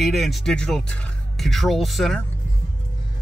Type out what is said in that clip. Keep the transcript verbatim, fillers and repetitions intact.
eight inch digital control center.